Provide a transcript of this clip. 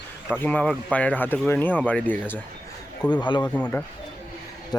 কাকিমা আবার পায়রাটা হাতে করে নিয়ে আমার বাড়ি দিয়ে গেছে। খুবই ভালো কাকিমাটা।